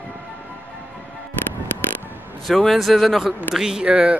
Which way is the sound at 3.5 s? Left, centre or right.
Centre.